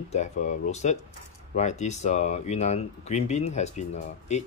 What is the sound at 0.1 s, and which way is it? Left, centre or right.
Speech, left.